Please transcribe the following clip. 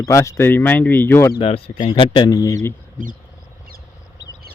પાસ્તરી માંડવી જોરદાર છે, કંઈ ઘટે નહીં એવી.